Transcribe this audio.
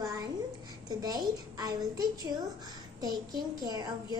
Today I will teach you taking care of your